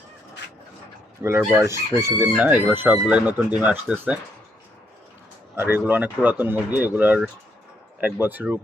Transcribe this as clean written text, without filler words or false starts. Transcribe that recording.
এগুলোর বয়স বেশি দিন না, এগুলো সবগুলোই নতুন ডিমে আসতেছে। আর এগুলো অনেক পুরাতন মুরগি, এগুলার এক বছরের।